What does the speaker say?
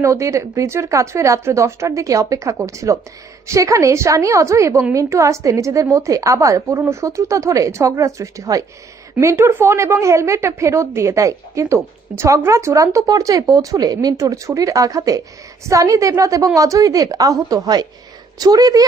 নদীর ব্রিজের কাছে রাত্রি 10টার দিকে অপেক্ষা করছিল। সেখানে সানি, অজয় এবং মিন্টু আসতে নিজেদের মধ্যে আবার পুরনো শত্রুতা ধরে ঝগড়া সৃষ্টি হয়। মিন্টুর ফোন এবং হেলমেট ফেরত দিয়ে দেয়, কিন্তু ঝগড়া চূড়ান্ত পর্যায়ে পৌঁছলে মিন্টুর ছুরির আঘাতে সানি দেবনাথ এবং অজয় দেব আহত হয়। ছুরি দিয়ে